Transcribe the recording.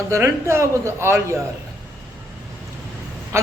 அந்த ரெண்டாவது ஆள் யார்?